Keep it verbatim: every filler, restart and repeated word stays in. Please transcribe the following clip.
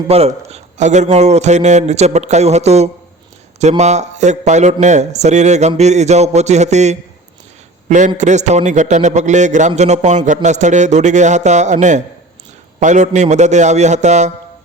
પર અગરગોળો થઈને નીચે પટકાયું હતું, જેમાં એક પાયલોટને શરીરે ગંભીર ઈજાઓ પહોંચી હતી. પ્લેન ક્રેશ થવાની ઘટનાને પગલે ગ્રામજનો પણ ઘટના સ્થળે દોડી ગયા હતા અને પાયલોટની મદદે આવ્યા હતા.